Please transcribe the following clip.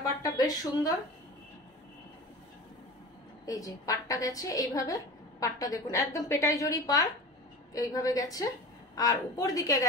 পাড়টা বেশ সুন্দর, এই যে পাড়টা গেছে এইভাবে, পাড়টা দেখুন একদম পেটাই জড়ি পাড় এইভাবে গেছে। আর উপর দিকে।